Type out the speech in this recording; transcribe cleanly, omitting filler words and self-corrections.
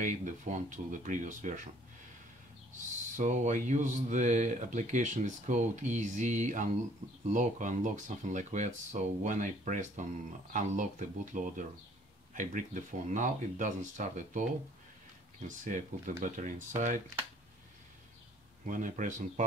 The phone to the previous version. So I use the application, it's called EasyUnlock, unlock, something like that. So when I pressed on unlock the bootloader, I bricked the phone. Now it doesn't start at all. You can see I put the battery inside. When I press on power,